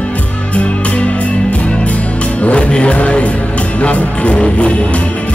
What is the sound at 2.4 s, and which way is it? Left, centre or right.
Music, left.